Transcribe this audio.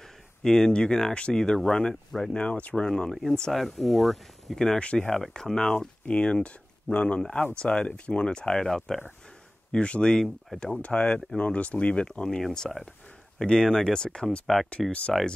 And you can actually either run it right now, it's running on the inside, or you can actually have it come out and run on the outside if you want to tie it out there. Usually I don't tie it and I'll just leave it on the inside. Again, I guess it comes back to sizing.